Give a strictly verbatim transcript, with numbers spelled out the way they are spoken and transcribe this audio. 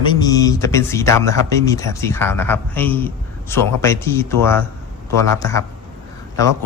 ไม่มีจะเป็นสีดำนะครับ ไม่มีแถบสีขาวนะครับ ให้สวมเข้าไปที่ตัวตัวรับนะครับ แล้วก็กด